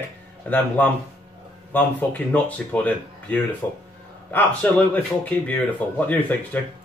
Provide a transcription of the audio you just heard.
And then lamb fucking nutsy pudding. Beautiful. Absolutely fucking beautiful. What do you think, Stu?